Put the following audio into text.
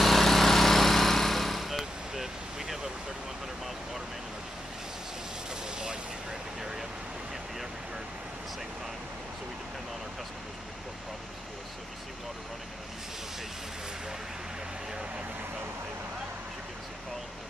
Note that we have over 3,100 miles of water main in our distribution system. We cover a wide geographic area. We can't be everywhere at the same time, so we depend on our customers to report problems to us. So if you see water running in an unusual location or water shooting up in the air bubbling above the pavement, you should give us a call.